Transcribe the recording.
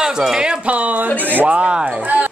Tampons. Why?